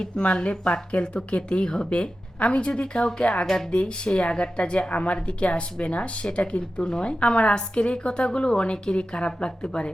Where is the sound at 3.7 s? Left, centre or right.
Left.